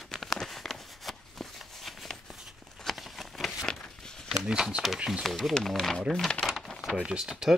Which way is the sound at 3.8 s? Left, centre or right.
Centre.